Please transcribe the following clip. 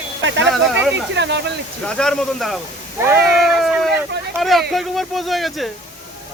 তাহলে পোর্ট্রেট নিচ্ছি না, নরমাল নিচ্ছি। রাজার মতন দাঁড়াবো। আরে অক্ষয় কুমার পোজ হয়ে গেছে।